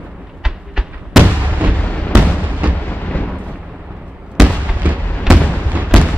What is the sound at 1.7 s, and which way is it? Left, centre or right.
Fireworks, left.